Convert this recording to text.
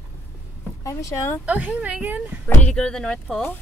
Hi, Michelle. Oh, hey, Megan. Ready to go to the North Pole?